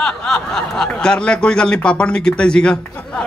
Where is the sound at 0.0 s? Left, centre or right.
Centre.